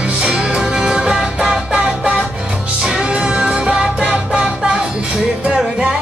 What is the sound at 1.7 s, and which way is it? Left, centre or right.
Music, right.